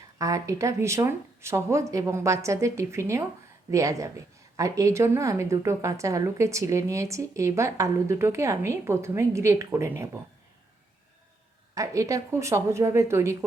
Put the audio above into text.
আর এটা ভীষণ সহজ এবং বাচ্চাদের টিফিনেও দেয়া যাবে। আর এই জন্য আমি দুটো কাঁচা আলুকে ছিলে নিয়েছি। এইবার আলু দুটোকে আমি প্রথমে গ্রেট করে নেব। আর এটা খুব সহজভাবে তৈরি।